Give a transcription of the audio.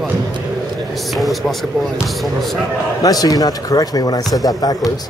And it's always basketball, and it's almost the same. Nice of you not to correct me when I said that backwards.